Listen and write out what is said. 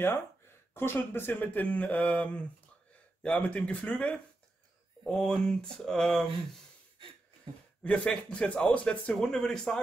Ja, kuschelt ein bisschen mit den, ja, mit dem Geflügel. Und wir fechten es jetzt aus. Letzte Runde, würde ich sagen.